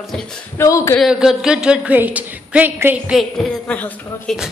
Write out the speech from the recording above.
No, good, good, good, good, great, great, great, great. This is my house tour. Okay.